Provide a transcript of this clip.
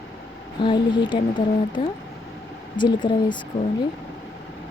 Oil heat అయిన తర్వాత జీలకర్ర వేసుకోవాలి.